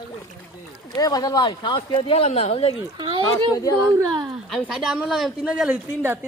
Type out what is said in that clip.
এ বাসাল ভাই, সাহস কে দিয়ালাম না, সমঝে কি? সাহস কে দিয়ালাম। আমি সাইডে আমরা লাগাই তিনটা দিয়ালাম, তিনটা।